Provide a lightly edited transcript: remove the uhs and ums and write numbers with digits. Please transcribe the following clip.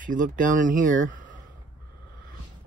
If you look down in here,